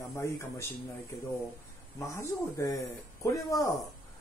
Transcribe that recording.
まあいいかもしれないけど、まずで、これは。